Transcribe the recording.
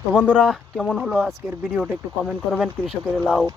তো বন্ধুরা, কেমন হলো আজকের ভিডিওটা একটু কমেন্ট করবেন। কৃষকের লাউ।